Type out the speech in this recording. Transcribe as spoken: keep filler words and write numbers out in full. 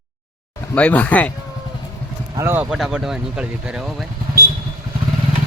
Bye bye. હાલો, ફટાફટ હવે નીકળવી ઘરે હો ભાઈ.